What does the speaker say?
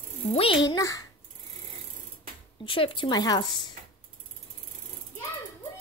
Win a trip to my house.